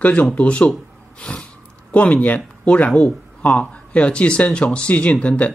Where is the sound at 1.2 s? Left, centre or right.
Centre.